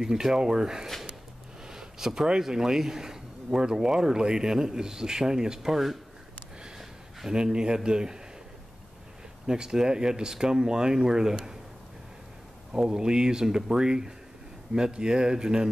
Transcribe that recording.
You can tell where, surprisingly, where the water laid in it is the shiniest part. And then you had the, next to that, you had the scum line where all the leaves and debris met the edge, and then